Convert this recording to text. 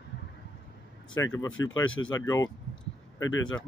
Think of a few places I'd go, maybe as a